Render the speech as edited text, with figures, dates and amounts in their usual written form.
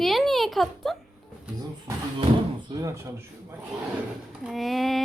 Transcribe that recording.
Suya niye kattın? Kızım susuz olur mu? Suyla çalışıyor bak. He.